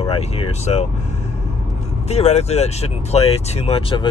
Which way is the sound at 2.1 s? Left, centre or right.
Centre.